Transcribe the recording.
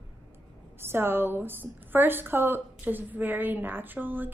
So first coat, just very natural looking.